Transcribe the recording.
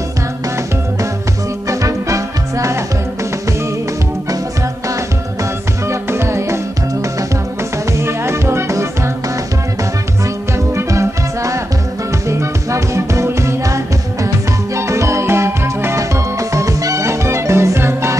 Osanga ndifuna, sijja kubba, saala kanyimbe. Osanga ndifuna, sijja kulaaya, Katonda kamusabe yantonda. Osanga ndifuna, sijja kubba, saala kanyimbe. Nga bwe mbuulirira ndifuna, sijja kulaaya, Katonda kamusabe yantonda. Osanga.